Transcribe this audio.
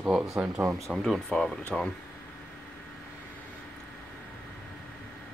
At the same time, so I'm doing 5 at a time.